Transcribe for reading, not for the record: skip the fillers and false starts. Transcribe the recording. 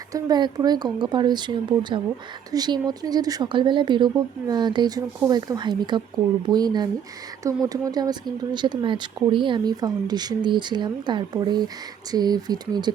তো আমি ব্যারাকপুর হয়ে গঙ্গা পার হয়ে শ্রীরামপুর যাবো। তো সেই মতনই যেহেতু সকালবেলা বেরোবো, তাই জন্য খুব একদম হাই মেকআপ করবোই না আমি। তো মোটামুটি আমার স্কিন টোনের সাথে ম্যাচ করেই আমি ফাউন্ডেশন দিয়েছিলাম। তারপরে যে ফিটমি যে।